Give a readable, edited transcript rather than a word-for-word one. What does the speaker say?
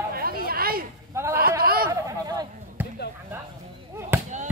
Cái gì vậy?